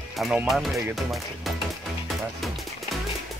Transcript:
Hanoman kayak gitu masuk. Masuk.